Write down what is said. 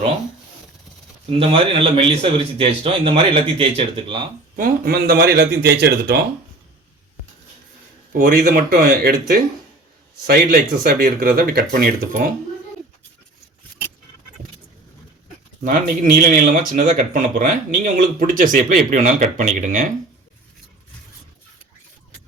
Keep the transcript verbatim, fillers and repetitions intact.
இந்த மாதிரி நல்லா மெல்லிசாக விரித்து தேய்ச்சிட்டோம். இந்த மாதிரி எல்லாத்தையும் தேய்ச்சி எடுத்துக்கலாம். இப்போ நம்ம இந்த மாதிரி எல்லாத்தையும் தேய்ச்சி எடுத்துட்டோம். இப்போ ஒரு இதை மட்டும் எடுத்து சைடில் எக்ஸஸ் அப்படி இருக்கிறத அப்படி கட் பண்ணி எடுத்துப்போம். நான் இன்றைக்கி நீள நீளமாக சின்னதாக கட் பண்ண போகிறேன். நீங்கள் உங்களுக்கு பிடிச்ச ஷேப்பில் எப்படி வேணாலும் கட் பண்ணிக்கிடுங்க.